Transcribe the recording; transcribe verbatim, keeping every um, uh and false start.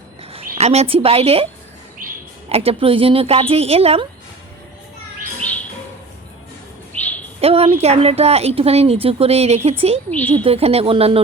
আমি আছি বাইরে, একটা প্রয়োজনীয় কাজেই এলাম এবং আমি ক্যামেরাটা একটুখানি নিচু করেই রেখেছি, যেহেতু এখানে অন্যান্য।